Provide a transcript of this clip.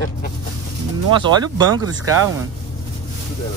Nossa, olha o banco desse carro, mano.